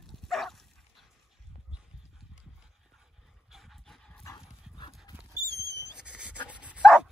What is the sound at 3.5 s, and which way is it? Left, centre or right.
Dog, centre.